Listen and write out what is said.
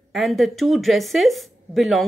And the two dresses belong.